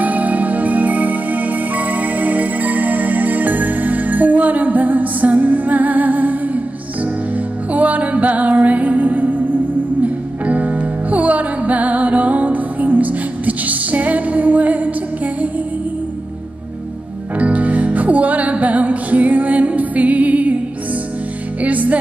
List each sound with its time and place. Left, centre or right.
0.0 s music: right
7.7 s music: right
17.4 s music: right
21.6 s music: right